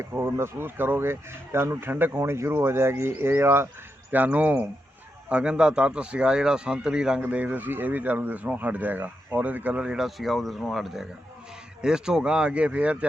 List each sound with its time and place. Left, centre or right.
0.1 s speech: right
4.1 s a man's voice: right
7.2 s a man's voice: right